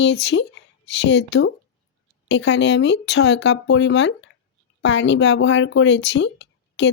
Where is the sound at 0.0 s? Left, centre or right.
Left.